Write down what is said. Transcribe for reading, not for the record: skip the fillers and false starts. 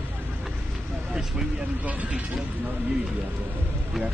This week we haven't got a big selection like we usually have. Yeah.